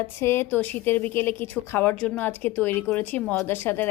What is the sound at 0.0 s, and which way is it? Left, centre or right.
A woman's voice, left.